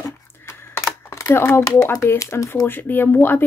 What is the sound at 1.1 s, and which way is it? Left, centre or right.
Speech, left.